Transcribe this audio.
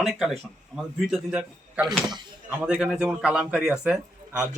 অনেক কালেকশন, আমাদের দুইটা তিনটা কালেকশন না, আমাদের এখানে যেমন কালামকারি আছে। আর।